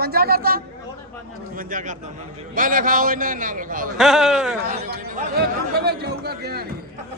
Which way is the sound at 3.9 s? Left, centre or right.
Centre.